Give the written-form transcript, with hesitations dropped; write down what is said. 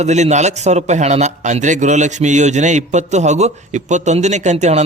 4000 ರೂಪಾಯಿ ಹಣನ, ಅಂದ್ರೆ ಗೃಹಲಕ್ಷ್ಮಿ ಯೋಜನೆ 20 ಹಾಗೂ 21ನೇ ಕಂತಿ ಹಣ.